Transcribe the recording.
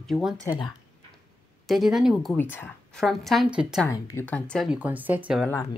You won't tell her. Then the nanny will go with her. From time to time, you can tell, you can set your alarm.